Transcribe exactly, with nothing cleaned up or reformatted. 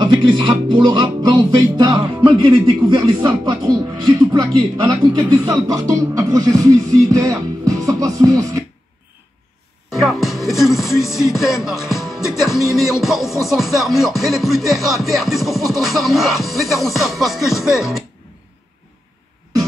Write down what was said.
Avec les sahab pour le rap, ben on veille tard. Malgré les découvertes, les sales patrons, j'ai tout plaqué, à la conquête des sales partons. Un projet suicidaire, ça passe où on se casse. Et tu nous suicidaires. Déterminé, on part au front sans armure. Et les plus terre à terre, disent qu'on fonce dans un mur. Les darons savent pas ce que je fais.